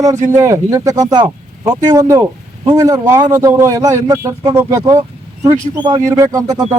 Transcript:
ಜಿಲ್ಲೆ ಇಲ್ಲಿರ್ತಕ್ಕಂಥ ಪ್ರತಿಯೊಂದು ಟೂ ವೀಲರ್ ವಾಹನದವರು ಎಲ್ಲ ಹೆಲ್ಮೆಟ್ ಧರಿಸ್ಕೊಂಡು ಹೋಗ್ಬೇಕು, ಸುರಕ್ಷಿತವಾಗಿ ಇರಬೇಕು ಅಂತಕ್ಕಂಥ.